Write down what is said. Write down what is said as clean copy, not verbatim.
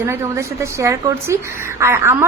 জন্যই তোমাদের সাথে শেয়ার করছি। আর আমার